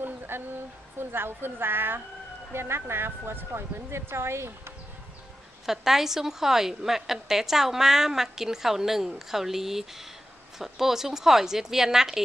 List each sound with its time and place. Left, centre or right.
0.0 s a woman's voice: right
5.7 s a woman's voice: centre